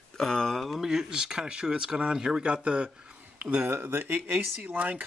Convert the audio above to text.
Let me just kind of show you what's going on here. We got the AC line.